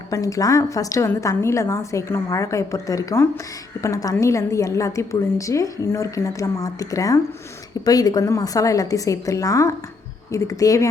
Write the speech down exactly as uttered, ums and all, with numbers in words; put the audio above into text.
பண்ணிக்கலாம். ஃபஸ்ட்டு வந்து தண்ணியில் தான் சேர்க்கணும் வாழைக்காயை பொறுத்த வரைக்கும். இப்போ நான் தண்ணியிலேருந்து எல்லாத்தையும் புழிஞ்சு இன்னொரு கிண்ணத்தில் மாற்றிக்கிறேன். இப்போ இதுக்கு வந்து மசாலா எல்லாத்தையும் சேர்த்துடலாம். இதுக்கு தேவையான.